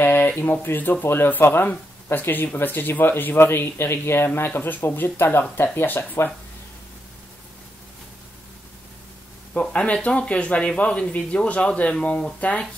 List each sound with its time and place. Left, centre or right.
0.0 s a sound: left
0.4 s speech: left
9.5 s speech: centre